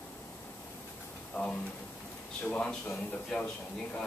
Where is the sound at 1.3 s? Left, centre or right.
Centre.